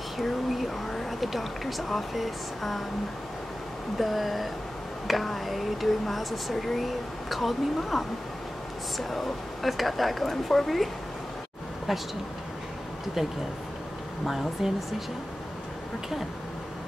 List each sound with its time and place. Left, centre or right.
0.2 s speech: centre
4.0 s speech: centre
14.6 s speech: centre